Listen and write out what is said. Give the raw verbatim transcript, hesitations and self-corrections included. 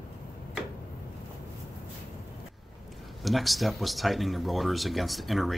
The next step was tightening the rotors against the inner